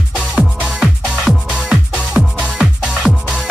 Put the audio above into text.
(no speech)